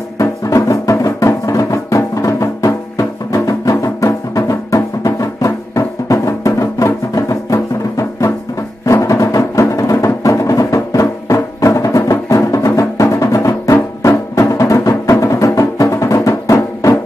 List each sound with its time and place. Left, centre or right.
0.2 s music: left